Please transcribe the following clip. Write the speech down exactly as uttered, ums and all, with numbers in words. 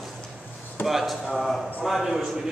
But uh, what I do is we do.